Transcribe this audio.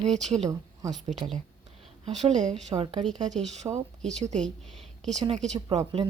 হয়েছিল হসপিটালে। আসলে সরকারি কাজে সব কিছুতেই কিছু না কিছু প্রবলেম।